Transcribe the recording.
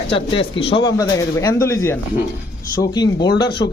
চারটে কি সব আমরা দেখা দেবো। Andalusian shocking boulder.